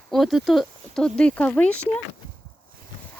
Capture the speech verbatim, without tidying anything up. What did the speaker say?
От то, то дика вишня.